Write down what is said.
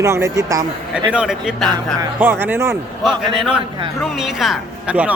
น้องได้ติดตาม ให้พี่น้องได้ติดตามค่ะ พ้อกันแน่นอน พ้อกันแน่นอน พรุ่งนี้ค่ะ จวด